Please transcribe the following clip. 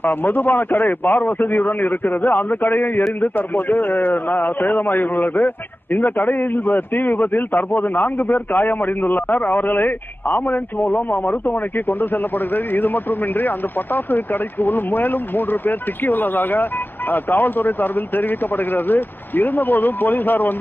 மதுபான கடை பார் வசதியுடன் இருக்கிறது. அந்த கடையும் எரிந்து தற்போது சேதமாகியுள்ளது. இந்த கடையில் தீ விபத்தில் தற்போது 4 பேர் காயமடைந்துள்ளனர். அவர்களை ஆம்புலன்ஸ் மூலம் மருத்துவமனைக்கு கொண்டு செல்லப்படுகிறது. இது மட்டுமின்றி அந்த பட்டாசு கடைக்கு உள் மேலும் 3 பேர் சிக்கியுள்ளதாக காவல்துறை சார்பில் தெரிவிக்கப்படுகிறது. இருந்தபோதும் போலீசார் வந்து